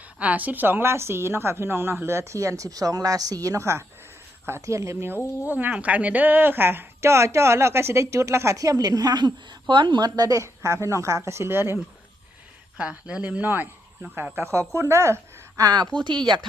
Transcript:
12 ราศีเนาะค่ะพี่น้องเนาะ เหลือเทียน 12 ราศีเนาะค่ะ ค่ะ เทียนเล่มนี้ โอ้ งามคักเนี่ยเด้อค่ะ จ่อจ่อแล้วก็สิได้จุดแล้วค่ะ เทียนเล่มงาม เพราะมันหมดแล้วเด้ค่ะ พี่น้องค่ะ ก็สิเหลือเล่มค่ะ เหลือเล่มน้อยเนาะค่ะ ก็ขอบคุณเด้อ ผู้ที่อยาก